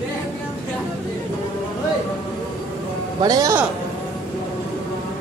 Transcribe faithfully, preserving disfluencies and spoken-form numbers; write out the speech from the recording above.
बड़े।